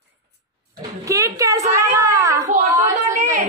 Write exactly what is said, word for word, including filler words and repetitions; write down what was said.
Cake कैसा लगा? Photo तो।